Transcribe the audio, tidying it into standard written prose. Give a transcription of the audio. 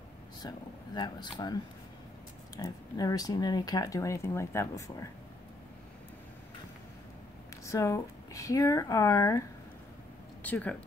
So that was fun. I've never seen any cat do anything like that before. So here are two coats.